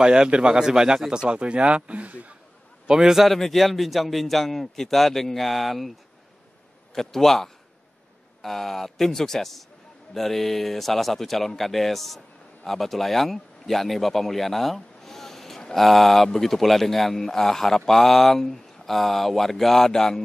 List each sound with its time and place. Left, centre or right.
0.0 s speech: centre
2.9 s speech: centre
3.3 s speech: centre
7.0 s a man's voice: centre